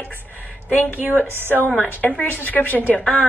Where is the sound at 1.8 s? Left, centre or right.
Left.